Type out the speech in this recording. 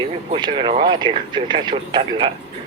มีผู้ซื้อหรอวะ ถือถ้าชุดตัดละ